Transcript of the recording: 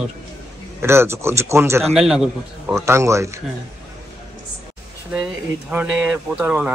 এটা কোন জেলা? টাঙ্গাইল নাগরপুর। ও, টাঙ্গাইল। হ্যাঁ। আসলে এই ধরনের প্রতারণা।